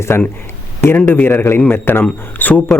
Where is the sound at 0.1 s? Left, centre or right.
Left.